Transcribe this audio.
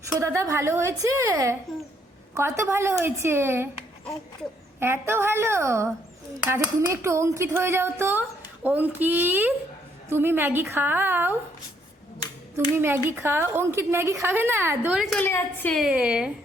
দাদা ভালো হয়েছে? কত ভালো হয়েছে? এত ভালো। আচ্ছা তুমি একটু অঙ্কিত হয়ে যাও তো। অঙ্কিত, তুমি ম্যাগি খাও, তুমি ম্যাগি খাও। অঙ্কিত ম্যাগি খাবে না, দৌড়ে চলে যাচ্ছে।